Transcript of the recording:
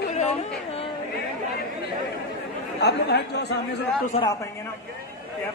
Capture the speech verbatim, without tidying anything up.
आप लोग हट जाओ सामने से, तो सर आ पाएंगे ना।